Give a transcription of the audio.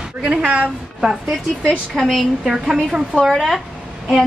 We're gonna have about 50 fish coming. They're coming from Florida, and